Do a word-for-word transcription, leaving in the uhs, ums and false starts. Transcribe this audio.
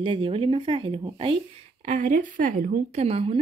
الذي علم فاعله، أي أعرف فاعله كما هنا.